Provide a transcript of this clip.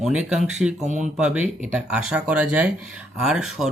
অনেকাংশেই কমন পাবে, এটা আশা করা যায়। আর।